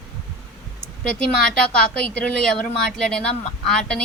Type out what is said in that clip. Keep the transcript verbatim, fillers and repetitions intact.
ప్రతి మాట కాక ఇతరులు ఎవరు మాట్లాడినా ఆటని.